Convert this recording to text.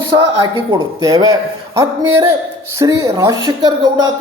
ಸಹ ಹಾಕಿಕೊಡುತ್ತೇವೆ. ಆತ್ಮೀಯರೇ, ಶ್ರೀ ರಾಜಶೇಖರ್ ಗೌಡ.